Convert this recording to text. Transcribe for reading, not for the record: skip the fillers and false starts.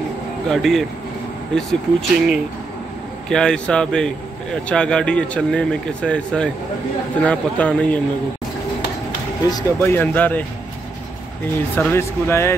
गाड़ी है, इससे पूछेंगे क्या हिसाब है, अच्छा गाड़ी है, चलने में कैसा ऐसा है, इतना पता नहीं हम लोगों को। इसका भाई अंदर है, ये सर्विस को लाया है।